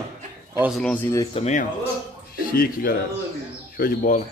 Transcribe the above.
Ó os lãozinhos dele aqui também, ó. Chique, galera. Show de bola.